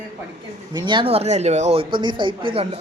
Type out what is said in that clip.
മിഞ്ഞാന്ന് പറഞ്ഞല്ലേ? ഓ, ഇപ്പൊ നീ സ്വൈപ്പ് ചെയ്തുണ്ട്.